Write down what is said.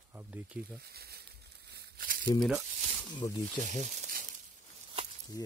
आप देखिएगा, ये मेरा बगीचा है। ये।